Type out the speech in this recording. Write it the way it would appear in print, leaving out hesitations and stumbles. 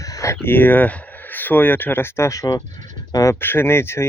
І соя через те, що пшениця.